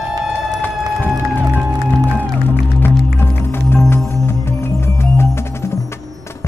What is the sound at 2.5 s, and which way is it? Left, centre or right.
Music, left.